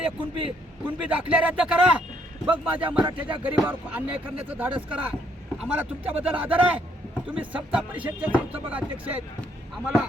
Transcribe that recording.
कुणबी कुणबी दाखले रद्द करा. मग माझ्या मराठ्याच्या गरीबावर अन्याय करण्याचं धाडस करा. आम्हाला तुमच्याबद्दल आदर आहे. तुम्ही समता परिषदचे संस्थापक अध्यक्ष आहेत. आम्हाला.